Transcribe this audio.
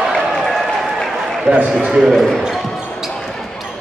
Basket's good.